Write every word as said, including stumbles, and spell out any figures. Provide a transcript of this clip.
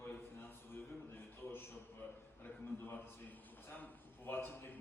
Фінансової вигоди від того, щоб е, рекомендувати своїм покупцям купувати в них.